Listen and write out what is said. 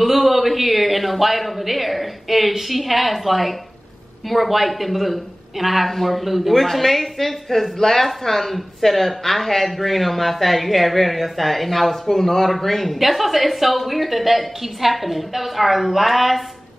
Blue over here and a white over there. And she has like more white than blue. And I have more blue than white. Which made sense because last time set up, I had green on my side, you had red on your side, and I was pulling all the green. That's why I said it's so weird that that keeps happening. That was our last